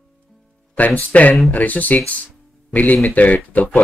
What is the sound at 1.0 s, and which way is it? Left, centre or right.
Speech, left.